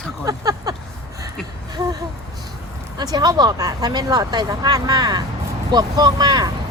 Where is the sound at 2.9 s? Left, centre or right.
Centre.